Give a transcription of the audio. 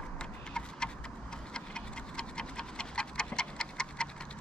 (no speech)